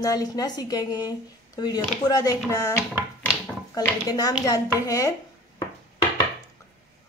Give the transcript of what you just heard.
लिखना सीखेंगे, तो वीडियो को पूरा देखना। कलर के नाम जानते हैं।